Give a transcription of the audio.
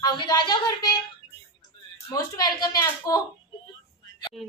आओगे तो आ जाओ घर पे, मोस्ट welcome है आपको।